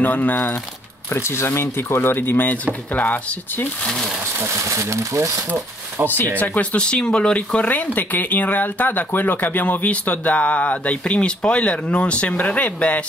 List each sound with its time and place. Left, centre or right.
0.0 s speech: left
1.1 s speech: left
4.6 s speech: right
6.3 s speech: left